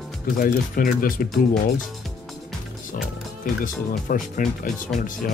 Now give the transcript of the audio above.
Because I just printed this with two walls. So because this was my first print, I just wanted to see how